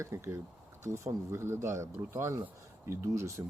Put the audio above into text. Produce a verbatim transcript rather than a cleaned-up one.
Техніки. Телефон виглядає брутально і дуже.